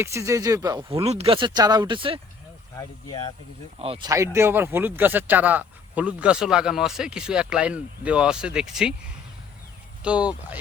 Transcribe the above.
দেখছি যে হলুদ গাছের চারা উঠেছে। সাইড দিয়ে আবার হলুদ গাছের চারা, হলুদ গাছও লাগানো আছে, কিছু এক লাইন দেওয়া আছে দেখছি। তো।